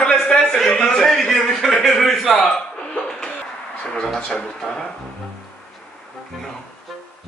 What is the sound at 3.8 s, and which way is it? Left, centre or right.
A man's voice, centre.